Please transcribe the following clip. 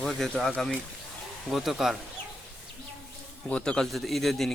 যেহেতু গতকাল যেহেতু ঈদের দিন।